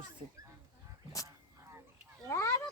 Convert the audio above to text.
করছে।